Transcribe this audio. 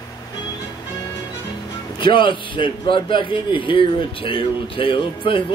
Josh said right back in to hear a tale of faithful.